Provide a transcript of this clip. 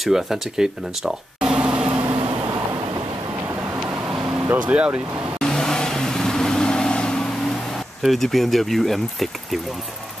To authenticate and install. Goes the Audi. Here's the BMW M60.